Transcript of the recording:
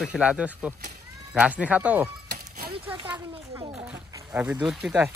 तो खिला दे उसको। घास नहीं खाता वो? अभी छोटा भी नहीं खाता। अभी दूध पीता है।